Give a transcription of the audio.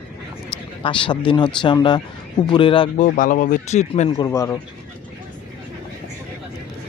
5-7 দিন হচ্ছে আমরা উপরে রাখবো, ভালোভাবে ট্রিটমেন্ট করবো আরও।